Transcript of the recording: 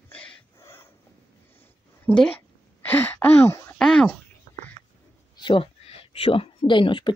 Да? Ау, ау. Все, все, дай нос.